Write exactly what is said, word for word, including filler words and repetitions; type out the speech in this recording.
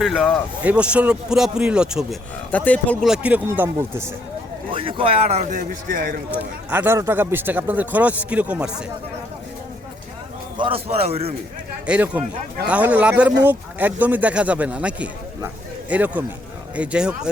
এই বছর পুরাপুরি লস হবে। তাতে এই ফলগুলো কিরকম দাম বলতেছে? ওই যে কয় আঠারো টাকা বিশ টাকা এরকম কয়। আঠারো টাকা বিশ টাকা। আপনাদের খরচ কিরকম আসছে? খরচ পড়া ওইরকমই। এইরকমই। তাহলে লাভের মুখ একদমই দেখা যাবে না নাকি? না। এরকমই। এই যাই হোক।